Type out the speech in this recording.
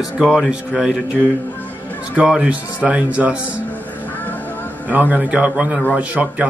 It's God who's created you. It's God who sustains us. And I'm going to go, I'm going to ride shotgun.